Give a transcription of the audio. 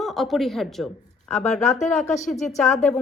অপরিহার্য। আবার রাতের আকাশে যে চাঁদ এবং